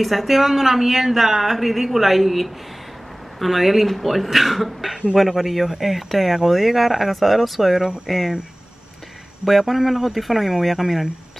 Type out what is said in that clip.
Quizás estoy hablando una mierda ridícula y a nadie le importa. Bueno, corillo, acabo de llegar a casa de los suegros. Voy a ponerme los audífonos y me voy a caminar.